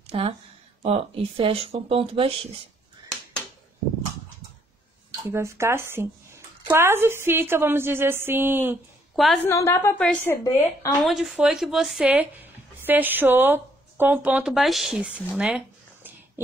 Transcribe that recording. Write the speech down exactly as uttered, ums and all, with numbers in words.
Tá? Ó, e fecho com ponto baixíssimo. E vai ficar assim. Quase fica, vamos dizer assim, quase não dá pra perceber aonde foi que você fechou com ponto baixíssimo, né?